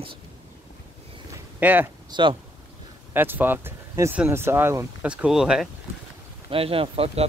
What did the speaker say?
Yeah, so that's fucked. It's an asylum. That's cool, hey? Imagine how fucked up.